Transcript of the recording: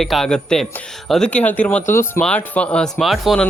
ಬೇಕಾಗುತ್ತೆ. ಅದಕ್ಕೆ ಹೇಳ್ತಿರುವಂಥದ್ದು ಸ್ಮಾರ್ಟ್ ಫೋನನ್ನು.